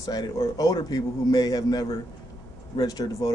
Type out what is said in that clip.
Sighted or older people who may have never registered to vote.